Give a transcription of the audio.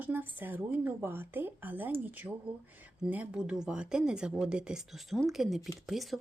Можна все руйнувати, але нічого не будувати, не заводити стосунки, не підписувати.